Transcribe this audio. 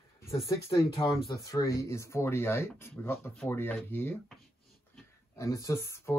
So 16 times the 3 is 48. We've got the 48 here. And it's just